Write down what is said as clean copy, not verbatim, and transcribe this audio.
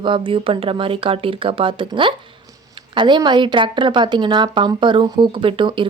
View பண்ணுற மாதிரி காட்டியிருக்க, பார்த்துக்குங்க. அதே மாதிரி டிராக்டரில் பார்த்தீங்கன்னா பம்பரும் ஹூக்கு பெட்டும்.